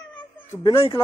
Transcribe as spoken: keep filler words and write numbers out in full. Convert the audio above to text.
तो बिना ही।